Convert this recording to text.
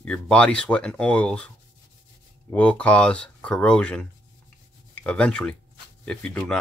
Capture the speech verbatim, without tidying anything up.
Your body sweat and oils will cause corrosion eventually if you do not.